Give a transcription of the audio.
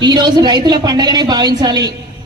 ఈ రోజు రైతుల పండగనే భావించాలి.